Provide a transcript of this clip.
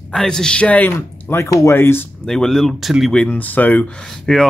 And it's a shame, like always, they were little tiddlywinks, so yeah.